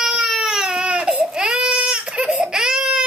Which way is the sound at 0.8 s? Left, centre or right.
Right.